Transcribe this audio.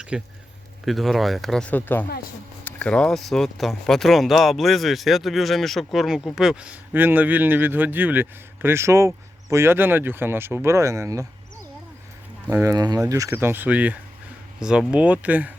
Підгорає. Красота. Красота. Патрон, да, облизуєшся. Я тобі вже мішок корму купив, він на вільній відгодівлі. Прийшов, поїде Надюха наша, вбирає, мабуть, да? Наверно, Надюшки там свої заботи.